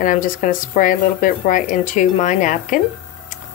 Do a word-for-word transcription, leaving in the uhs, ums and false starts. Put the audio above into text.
And I'm just gonna spray a little bit right into my napkin.